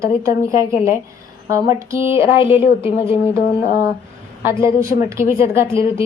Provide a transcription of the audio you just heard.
तर इथं मी काय केलं आहे, मटकी राहिलेली होती, म्हणजे मी आदल्या दिवशी मटकी भिजत घातलेली होती.